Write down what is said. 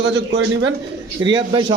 যোগাযোগ করে নেবেন। রিয়াদ ভাই।